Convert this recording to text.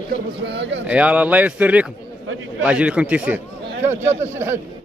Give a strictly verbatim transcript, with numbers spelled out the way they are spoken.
يلا الله يسر لكم، الله يجيب لكم تيسير. شات السي الحاج.